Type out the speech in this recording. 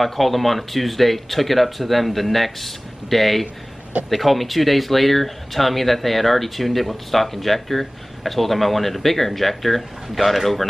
I called them on a Tuesday, took it up to them the next day. They called me 2 days later, telling me that they had already tuned it with the stock injector. I told them I wanted a bigger injector, got it overnight.